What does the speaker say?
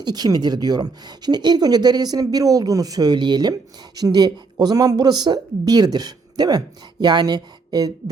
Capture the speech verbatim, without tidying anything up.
iki midir diyorum. Şimdi ilk önce derecesinin bir olduğunu söyleyelim. Şimdi o zaman burası birdir. Değil mi? Yani e,